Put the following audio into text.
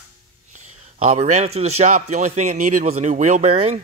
We ran it through the shop. The only thing it needed was a new wheel bearing.